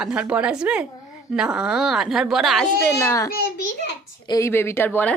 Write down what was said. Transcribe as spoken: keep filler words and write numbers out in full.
আনহার বর আসবে না, আনহার বর আসবে না, এই বেবিটার বর।